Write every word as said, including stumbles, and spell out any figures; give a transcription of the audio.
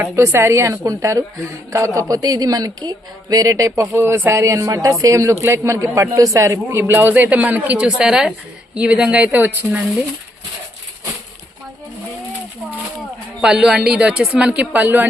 పట్టు శారీ అనుకుంటారు, కాకపోతే ఇది మనకి వేరే టైప్ ఆఫ్ శారీ అన్నమాట. Same look like మనకి పట్టు శారీ. ఈ బ్లౌజ్ అయితే మనకి చూసారా, ఈ విధంగా అయితే వచ్చిందండి. పళ్ళు అండి, ఇది వచ్చేసి మనకి పళ్ళు.